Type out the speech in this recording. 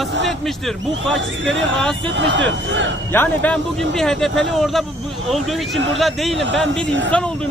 Rahatsız etmiştir. Bu faşistleri rahatsız etmiştir. Yani ben bugün bir HDP'li orada olduğum için burada değilim. Ben bir insan olduğum